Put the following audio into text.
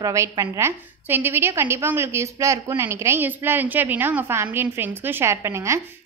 Provide பண்ணுறேன். So இந்த video கண்டிப்பாக உங்களுக்கு யூஸ்ஃபுல்லாக இருக்கும்னு நினைக்கிறேன். யூஸ்ஃபுல்லாக இருந்துச்சு அப்படின்னா உங்கள் ஃபேமிலி அண்ட் ஃப்ரெண்ட்ஸ்க்கும் ஷேர் பண்ணுங்கள்.